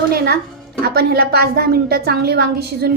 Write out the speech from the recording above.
ना आपण ह्याला 5-10 मिनिटं चांगली वांगी शिजून.